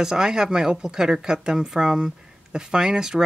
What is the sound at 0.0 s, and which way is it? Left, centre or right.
A woman's voice, centre.